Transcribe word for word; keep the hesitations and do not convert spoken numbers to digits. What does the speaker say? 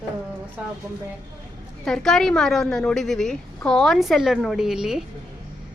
ಹೊಸ ಗೊಂಬೆ. ತರಕಾರಿ ಮಾರೋರ್ನ ನೋಡಿದೀವಿ, ಕಾರ್ನ್ ಸೆಲ್ಲರ್ ನೋಡಿ ಇಲ್ಲಿ.